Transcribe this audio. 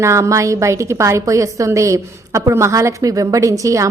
అమ్మాయి బయటికి పారిపోయి వస్తుంది. అప్పుడు మహాలక్ష్మి వెంబడించి ఆ